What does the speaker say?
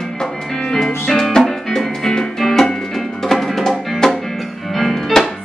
The ocean.